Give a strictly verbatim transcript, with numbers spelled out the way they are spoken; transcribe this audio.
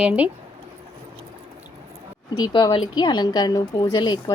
దీపావళికి అలంకరణలు, పూజలు ఎక్కువ.